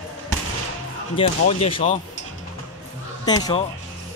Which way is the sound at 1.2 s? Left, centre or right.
Centre.